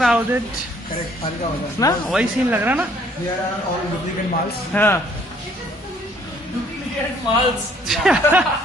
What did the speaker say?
Crowded. Correct, ना वही scene लग रहा ना। Here are all duplicate malls. हाँ। Duplicate malls.